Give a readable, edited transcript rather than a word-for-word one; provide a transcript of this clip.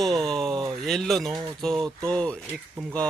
येयल्लो न्हू, सो तो एक तुमकां.